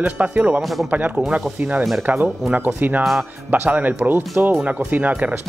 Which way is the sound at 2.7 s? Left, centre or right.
Right.